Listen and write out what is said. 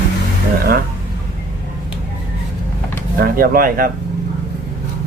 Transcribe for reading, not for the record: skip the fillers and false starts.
เรียบร้อยครับ